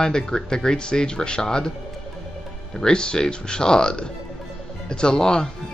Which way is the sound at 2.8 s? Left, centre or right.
Left.